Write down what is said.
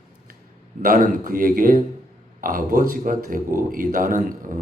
나는 그에게 아버지가 되고, 이 나는.